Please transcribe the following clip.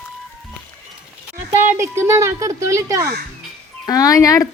എടുക്കുന്നതാണ്, ആ എടുത്തോളിട്ടാ. ആ, ഞാൻ.